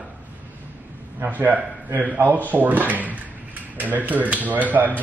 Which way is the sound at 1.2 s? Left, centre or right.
Right.